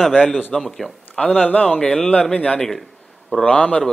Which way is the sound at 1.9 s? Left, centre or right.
Centre.